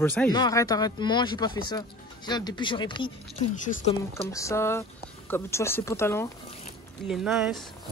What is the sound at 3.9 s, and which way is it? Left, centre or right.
Speech, centre.